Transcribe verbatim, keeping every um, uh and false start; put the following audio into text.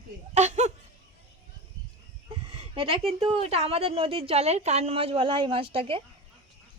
এটা কিন্তু এটা আমাদের নদীর জলের কান মাছ বলা হয় মাছটাকে।